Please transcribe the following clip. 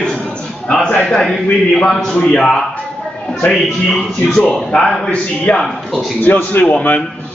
然后再代替 v 平方除以 r 乘以 t 去做，答案会是一样的，就是我们。